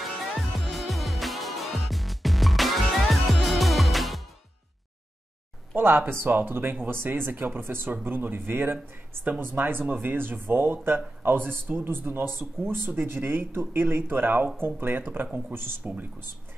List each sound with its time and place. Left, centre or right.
0.0 s music: centre
5.8 s a man's voice: right